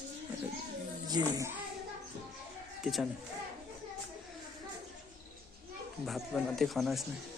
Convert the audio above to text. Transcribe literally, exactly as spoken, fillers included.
ये किचन, भात बनाते खाना इसमें।